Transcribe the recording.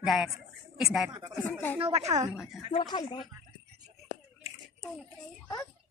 Dead. Is dead. No water. No water. No water is dead.